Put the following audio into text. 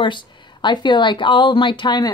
I feel like all of my time at